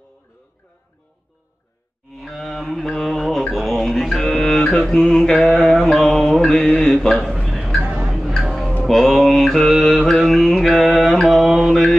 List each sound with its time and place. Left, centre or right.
2.0 s mantra: centre
7.8 s a sound: right
8.1 s music: centre
8.8 s mantra: centre